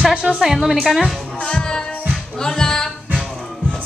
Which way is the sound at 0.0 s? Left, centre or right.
Right.